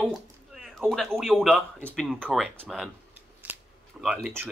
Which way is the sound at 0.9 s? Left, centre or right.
Centre.